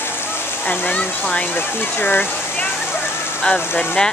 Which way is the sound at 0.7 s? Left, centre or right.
Left.